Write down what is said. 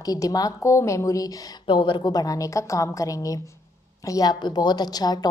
दिमाग को, memory power को बढ़ाने का काम करेंगे। ये आप बहुत अच्छा।